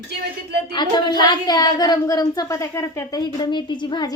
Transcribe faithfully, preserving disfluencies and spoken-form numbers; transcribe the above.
तिथलं ती आता म्हणलं आत्या गरम गरम चपात्या करत्या, तर इकडं मेथीची भाजी.